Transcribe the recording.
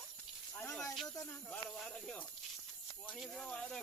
ના, વાયરો તો ના. વારો વારો લ્યો. પાણી પીવો, વાયરો.